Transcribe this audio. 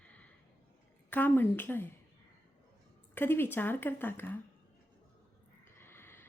का म्हटलंय? कधी विचार करता का?